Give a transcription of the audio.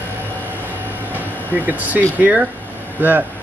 You can see here that